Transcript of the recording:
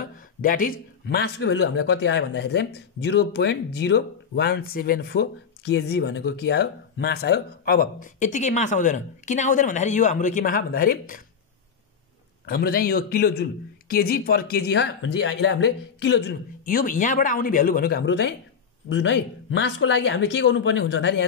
That is मासको value हामीलाई कति आयो भन्दाखेरि चाहिँ 0.0174 केजी भनेको के आयो? मास आयो। अब यतिकै मास आउँदैन। किन आउँदैन भन्दाखेरि यो हाम्रो केमा छ भन्दाखेरि हाम्रो चाहिँ यो किलो जुल, केजी पर केजी छ भने चाहिँ यसलाई हामीले किलो जुल, यो यहाँबाट आउने भ्यालु भनेको हाम्रो चाहिँ बुझ्नु है। मासको लागि हामीले के गर्नुपर्ने हुन्छ भन्दाखेरि।